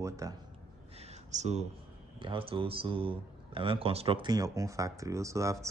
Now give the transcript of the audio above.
Water. So you have to also, like when constructing your own factory, you also have